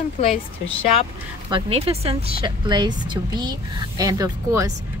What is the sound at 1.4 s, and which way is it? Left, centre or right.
Speech, right.